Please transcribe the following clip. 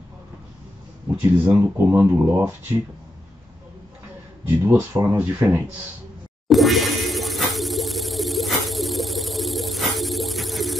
Utilizando o comando loft de duas formas diferentes.